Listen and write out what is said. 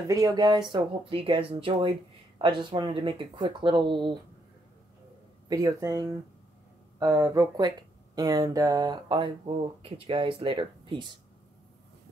The video, guys, so hopefully you guys enjoyed. I just wanted to make a quick little video thing, real quick, and I will catch you guys later. Peace.